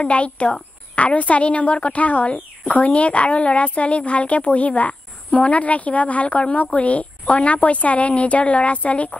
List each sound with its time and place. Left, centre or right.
0.0 s a woman's voice: left